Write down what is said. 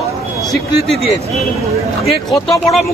স্বীকৃতি দিয়েছে। এ কত বড়।